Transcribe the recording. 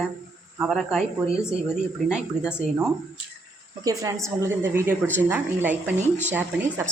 அவரைக்காய் பொரியல் செய்வது எப்படின்னா இப்படி தான் செய்யணும். ஓகே ஃப்ரெண்ட்ஸ், உங்களுக்கு இந்த வீடியோ பிடிச்சிருந்தா நீங்கள் லைக் பண்ணி, ஷேர் பண்ணி, சப்ஸ்கிரைப்.